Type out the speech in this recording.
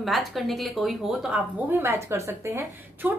Match करने के लिए कोई हो तो आप वो भी मैच कर सकते हैं। छोटा।